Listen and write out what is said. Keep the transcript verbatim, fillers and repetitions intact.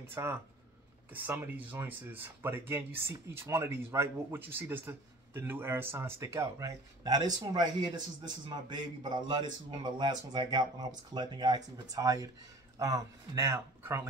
Time. Because some of these joints is, but again, you see each one of these, right? What, what you see is the, the New Era sign stick out, right? Now this one right here, this is this is my baby, but I love this. Is one of the last ones I got when I was collecting. I actually retired um, now, currently.